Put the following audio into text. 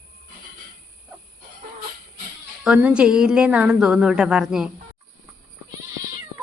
ഒന്നും ചെയ്യില്ലേന്നാണെന്ന് തോന്നുന്നു കേട്ടോ പറഞ്ഞേ.